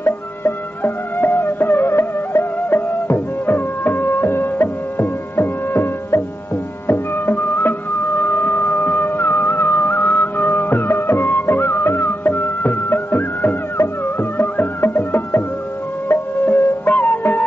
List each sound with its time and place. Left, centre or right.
0.0 s music: left
16.4 s music: left